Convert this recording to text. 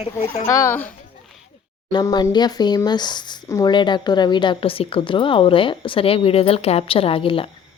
ನಮ್ಮ ಮಂಡ್ಯ ಫೇಮಸ್ ಮೂಳೆ doctor Ravi doctor ಸಿಕ್ಕಿದ್ರು. ಅವರೇ ಸರಿಯಾಗಿ ವಿಡಿಯೋದಲ್ಲಿ ಕ್ಯಾಪ್ಚರ್ ಆಗಿಲ್ಲ.